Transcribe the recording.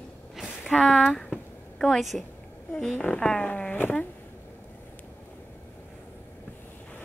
看啊，跟我一起，一二三。